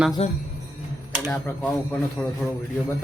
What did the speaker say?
છે, એટલે આપણે કોમ ઉપરનો થોડો થોડો વિડીયો બતાવ.